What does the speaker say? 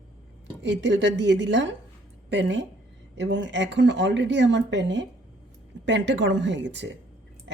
এই তেলটা দিয়ে দিলাম প্যানে এবং এখন অলরেডি আমার প্যানটা গরম হয়ে গেছে।